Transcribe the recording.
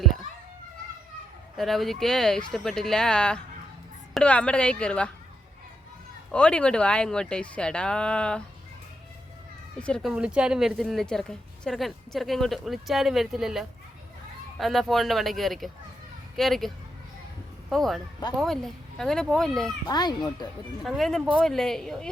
ഇല്ല, റബുജിക്ക് ഇഷ്ടപ്പെട്ടില്ല. ഇങ്ങോട്ട് വാ, അമ്മയുടെ കൈ കയറി വാ. ഓടി ഇങ്ങോട്ട് വാ, ഇങ്ങോട്ട്. ഇഷടാ, ഈ ചെറുക്കൻ വിളിച്ചാലും വരത്തില്ലല്ലോ. ചെറുക്കൻ ചെറുക്കൻ ചെറുക്കൻ ഇങ്ങോട്ട് വിളിച്ചാലും വരത്തില്ലല്ലോ. എന്നാ ഫോണിന്റെ മണ്ടയ്ക്ക് കയറിക്കോ, കയറിക്കോ. പോവാണ്, പോവല്ലേ, അങ്ങനെ പോവല്ലേ, വാ ഇങ്ങോട്ട്. അങ്ങനെയൊന്നും പോവല്ലേ. അയ്യോ.